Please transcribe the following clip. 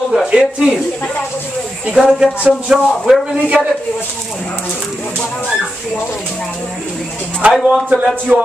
Older, 18. He got to get some job. Where will he get it? I want to let you